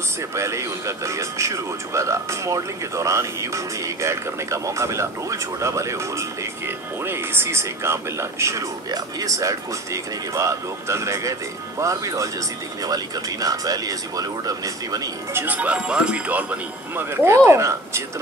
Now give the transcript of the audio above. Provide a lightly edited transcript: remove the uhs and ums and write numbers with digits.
उससे पहले ही उनका करियर शुरू हो चुका था। मॉडलिंग के दौरान ही उन्हें एक ऐड करने का मौका मिला। रोल छोटा भले हो, लेकिन उन्हें इसी से काम मिलना शुरू हो गया। इस ऐड को देखने के बाद लोग दंग रह गए थे। बार्बी डॉल जैसी दिखने वाली कटरीना पहली ऐसी बॉलीवुड अभिनेत्री बनी जिस पर बार्बी डॉल बनी। मगर कहते ना, जितना।